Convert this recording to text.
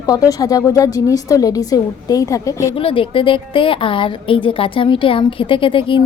কত সাজাগোজার জিনিস তো লেডিসে উঠতেই থাকে। এগুলো দেখতে দেখতে আর এই যে কাঁচা মিঠে আম খেতে খেতে কিন্তু।